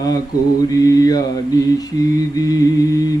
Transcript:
করিয়া নিশিদিন।